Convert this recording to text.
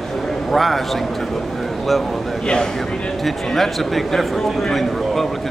Rising to the level of their God-given potential. And that's a big difference between the Republican